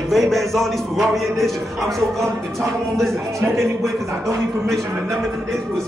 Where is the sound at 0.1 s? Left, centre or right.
Centre.